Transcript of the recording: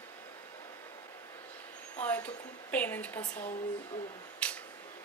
Ai, eu tô com pena de passar o